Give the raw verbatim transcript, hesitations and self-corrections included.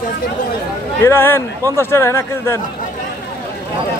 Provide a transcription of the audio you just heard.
এরা হেন পঞ্চাশ টাকা হেন এক কেজি দেন।